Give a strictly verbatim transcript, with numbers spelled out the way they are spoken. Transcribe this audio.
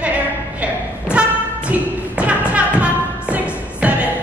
Hair, hair. Tap, T, tap, tap, tap, six, seven.